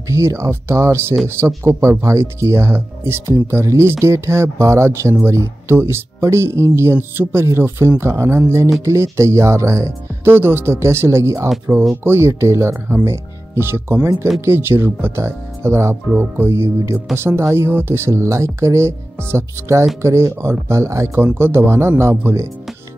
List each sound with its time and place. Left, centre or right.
0.1 s speech: right